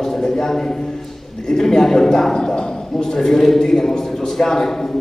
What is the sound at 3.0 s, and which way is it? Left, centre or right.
A man's voice, centre.